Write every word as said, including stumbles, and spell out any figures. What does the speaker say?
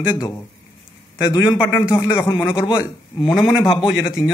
দেবো। তাই দুজন পার্টনার থাকলে তখন মনে করবো, মনে মনে ভাববো যেটা তিনজন।